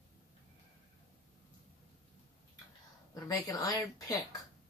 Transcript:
I'm going to make an iron pick.